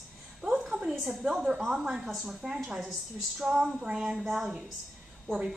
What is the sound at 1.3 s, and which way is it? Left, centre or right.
A woman's voice, centre.